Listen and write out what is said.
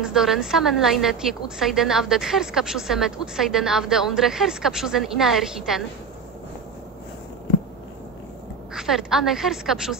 Sammenlignet jeg utsiden av det herskapshuset med utsiden av det andre herskapshusen i nærheten. Hvert ene herskapshus.